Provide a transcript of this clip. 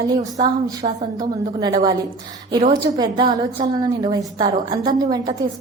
ఉత్సాహం, విశ్వాసంతో ముందుకు నడవాలి. ఈ రోజు పెద్ద ఆలోచనలను నిర్వహిస్తారు. అందరినీ వెంట.